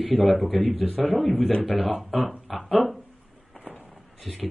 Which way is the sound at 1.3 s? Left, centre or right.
Left.